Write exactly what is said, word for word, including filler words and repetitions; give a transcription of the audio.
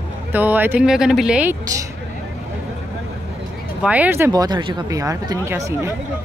तो I think we are gonna be late. Wires हैं बहुत हर जगह पे यार, पता नहीं क्या सीन है।